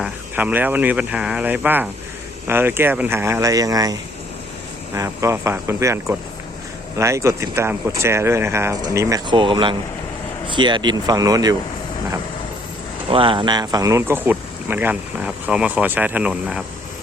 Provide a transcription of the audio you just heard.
ทำแล้วมันมีปัญหาอะไรบ้าง เราจะแก้ปัญหาอะไรยังไง นะครับ ก็ฝากเพื่อนๆกด ไลค์กดติดตามกดแชร์ด้วยนะครับวันนี้แมคโครกำลัง เคลียร์ดินฝั่งนู้นอยู่นะครับ ว่านาฝั่งนู้นก็ขุดเหมือนกันนะครับ เขามาขอใช้ถนนนะครับ